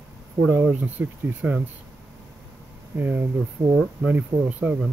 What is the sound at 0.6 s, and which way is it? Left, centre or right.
Speech, centre.